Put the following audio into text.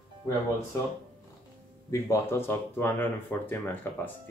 We have also big bottles of 240 ml capacity.